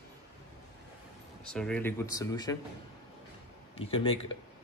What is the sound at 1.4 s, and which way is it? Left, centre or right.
Speech, centre.